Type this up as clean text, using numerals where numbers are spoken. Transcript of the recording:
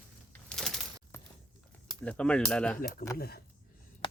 Laka maḻaḻa. Laka maḻaḻa.